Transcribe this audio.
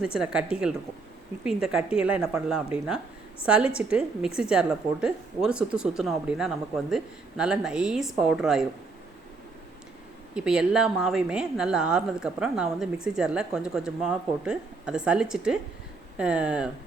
சின்ன சின்ன கட்டிகள் இருக்கும். இப்போ இந்த கட்டியெல்லாம் என்ன பண்ணலாம் அப்படின்னா சலிச்சிட்டு மிக்ஸி ஜாரில் போட்டு ஒரு சுற்று சுற்றினோம் அப்படின்னா நமக்கு வந்து நல்லா நைஸ் பவுட்ரு ஆயிரும். இப்போ எல்லா மாவையுமே நல்லா ஆறுனதுக்கப்புறம் நான் வந்து மிக்ஸி ஜாரில் கொஞ்சம் கொஞ்சமாக போட்டு அதை சலிச்சிட்டு.